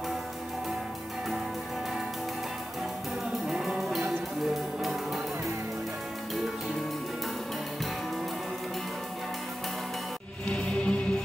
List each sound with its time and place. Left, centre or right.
3.4 s music: centre
10.5 s music: centre